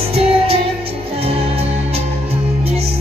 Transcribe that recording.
Mr.